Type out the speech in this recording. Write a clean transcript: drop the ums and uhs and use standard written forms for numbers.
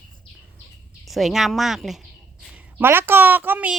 สวยงามมากเลย มะละกอก็มี